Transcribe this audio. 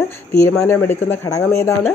തീരുമാനമെടുക്കുന്ന ഘടകം ഏതാണ്?